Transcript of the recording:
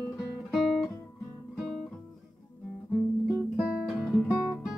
(no speech)